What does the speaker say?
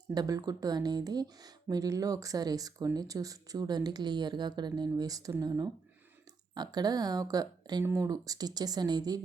Double కుట్టు అనేది మిడిల్లో ఒకసారి వేసుకోండి. చూడండి క్లియర్గా అక్కడ నేను వేస్తున్నాను. అక్కడ ఒక 2-3 స్టిచ్చెస్ అనేది.